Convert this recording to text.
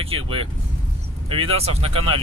Таких бы видосов на канале.